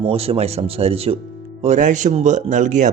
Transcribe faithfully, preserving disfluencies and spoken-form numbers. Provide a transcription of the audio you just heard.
മോശമായി സംസാരിച്ചു. ഒരാഴ്ച മുമ്പ് നൽകിയ.